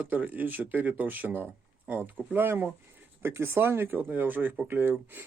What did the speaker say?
і 4 товщина. От, купляємо такі сальники, от я вже їх поклеїв.